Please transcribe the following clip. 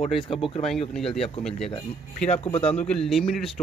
Order इसका book करवाएंगे उतनी जल्दी आपको मिल जाएगा। फिर आपको बता दूं कि लिमिटेड।